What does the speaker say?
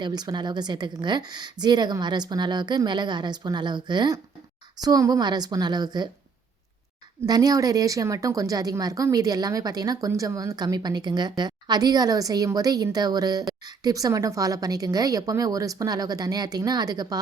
Table spoon அளவுக்கு சேர்த்துக்குங்க. ஜீரகம் அரை ஸ்பூன் அளவுக்கு, மிளகு அரை ஸ்பூன் அளவுக்கு, சோம்பும் அரை ஸ்பூன் அளவுக்கு. தனியாவோட ரேஷியோ மட்டும் கொஞ்சம் அதிகமாக இருக்கும். மீதி எல்லாமே பார்த்தீங்கன்னா கொஞ்சம் வந்து கம்மி பண்ணிக்கோங்க. அதிக அளவு செய்யும்போது இந்த ஒரு டிப்ஸை மட்டும் ஃபாலோ பண்ணிக்கோங்க. எப்போவுமே ஒரு ஸ்பூன் அளவுக்கு தனியாக எடுத்திங்கன்னா அதுக்கு